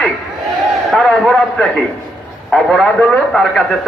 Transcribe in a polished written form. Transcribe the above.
তার অপরাধটা কি? অপরাধ হলো তার কাছে।